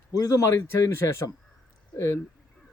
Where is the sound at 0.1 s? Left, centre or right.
Left.